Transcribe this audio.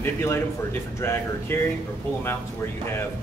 Manipulate them for a different drag or a carry, or pull them out to where you have